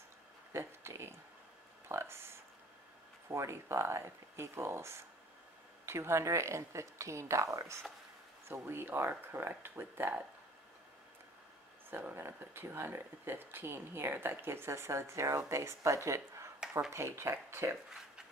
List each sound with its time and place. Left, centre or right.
0.5 s speech: right
8.5 s speech: right
11.9 s speech: right